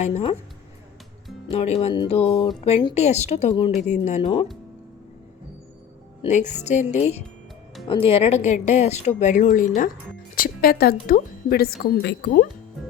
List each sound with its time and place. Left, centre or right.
0.0 s a woman's voice: left
1.5 s a woman's voice: left
6.2 s a woman's voice: left